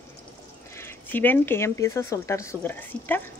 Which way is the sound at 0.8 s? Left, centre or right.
Centre.